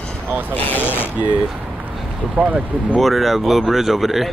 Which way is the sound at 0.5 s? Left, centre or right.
Left.